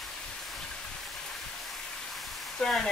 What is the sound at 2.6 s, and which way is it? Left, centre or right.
Speech, centre.